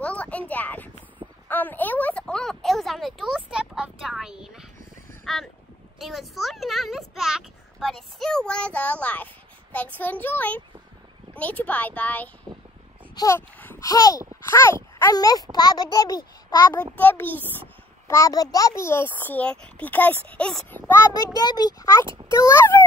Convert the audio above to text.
Will and Dad. It was on the doorstep of dying. It was floating on its back, but it still was alive. Thanks for enjoying. Nature bye bye. Hey, hi, I'm with Baba Debbie. Baba Debbie is here because it's Baba Debbie at the river.